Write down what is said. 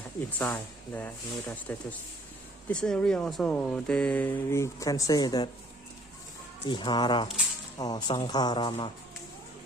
Inside the Buddha statues. This area also, we can say that Vihara or Sangharama.